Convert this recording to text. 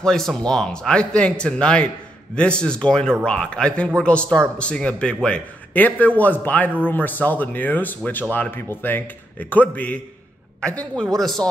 Play some longs. I think tonight this is going to rock. I think we're going to start seeing a big way. If it was buy the rumor, sell the news, which a lot of people think it could be, I think we would have saw